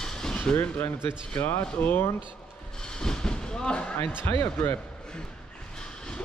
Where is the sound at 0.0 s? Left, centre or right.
Centre.